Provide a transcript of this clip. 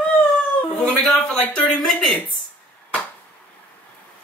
We're gonna be gone for like 30 minutes.